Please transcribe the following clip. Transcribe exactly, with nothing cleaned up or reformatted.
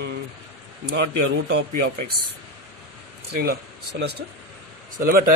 Not a root of p of x, சரிங்களா? So next, so limit.